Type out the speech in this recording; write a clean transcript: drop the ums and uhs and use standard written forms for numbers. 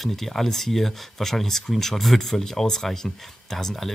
Findet ihr alles hier. Wahrscheinlich ein Screenshot wird völlig ausreichen. Da sind alle